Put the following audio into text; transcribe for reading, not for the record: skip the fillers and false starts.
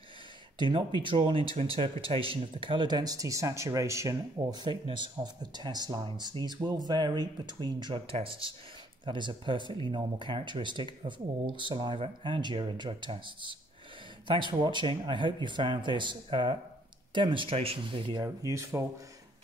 Do not be drawn into interpretation of the colour density, saturation or thickness of the test lines. These will vary between drug tests. That is a perfectly normal characteristic of all saliva and urine drug tests. Thanks for watching. I hope you found this demonstration video useful.